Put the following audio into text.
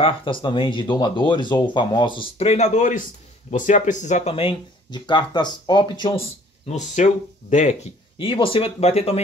Cartas também de domadores ou famosos treinadores. Você vai precisar também de cartas Options no seu deck. E você vai ter também